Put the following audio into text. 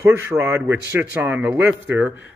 Push rod, which sits on the lifter.